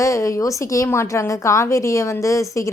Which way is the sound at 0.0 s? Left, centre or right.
Left.